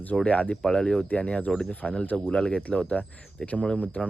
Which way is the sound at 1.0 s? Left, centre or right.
Left.